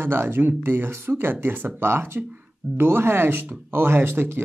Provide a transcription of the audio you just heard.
Verdade, um terço, que é a terça parte, do resto. Olha o resto aqui.